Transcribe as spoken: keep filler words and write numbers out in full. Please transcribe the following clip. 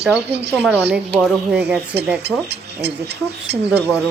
এটাও কিন্তু আমার অনেক বড় হয়ে গেছে, দেখো এই যে খুব সুন্দর বড়।